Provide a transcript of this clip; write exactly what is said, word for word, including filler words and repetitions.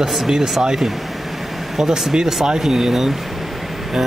The speed setting. For the speed setting, you know.